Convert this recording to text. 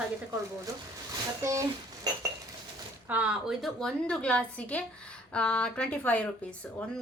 ಹಾಗೆ ತಗೊಳ್ಬೋದು. ಮತ್ತು ಇದು ಒಂದು ಗ್ಲಾಸಿಗೆ 25 ರುಪೀಸ್. ಒಂದು.